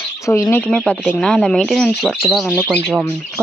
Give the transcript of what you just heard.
So இன்றைக்குமே பார்த்துட்டிங்கன்னா அந்த மெயின்டெனன்ஸ் ஒர்க்கு தான் வந்து கொஞ்சம்.